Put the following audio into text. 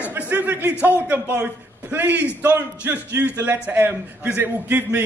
Specifically told them both, please don't just use the letter M because it will give me